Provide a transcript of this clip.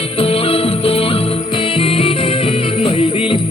Maithili.